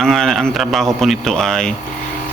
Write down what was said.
Ang trabaho po nito ay